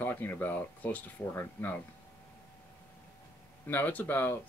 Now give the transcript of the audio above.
Talking about close to 400, no, it's about